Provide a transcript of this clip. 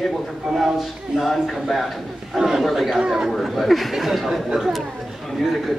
Able to pronounce non-combatant. I don't know where they got that word, but it's a tough word. And you did a good